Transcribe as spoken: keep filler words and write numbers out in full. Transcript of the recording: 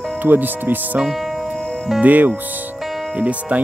tua destruição? Deus, Ele está